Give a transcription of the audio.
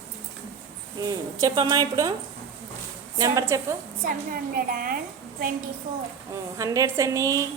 చెప్పమ్మా, ఇప్పుడు నెంబర్ చెప్పు. 724. హండ్రెడ్స్ ఎన్ని?